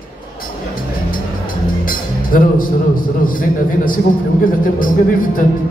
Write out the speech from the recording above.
Drus, drus, drus, dinna, dinna, s'il vous plaît, wigad yeqqimen, wigad ibedden.